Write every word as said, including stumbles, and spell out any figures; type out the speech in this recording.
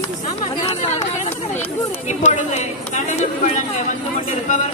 இப்பொழுது நடனம் வழங்க வந்து கொண்டிருப்பவர்.